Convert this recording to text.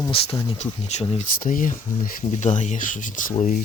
Стані тут нічого не відстає, у них біда є, що відслоюється.